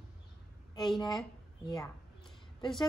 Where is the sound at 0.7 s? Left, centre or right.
Centre.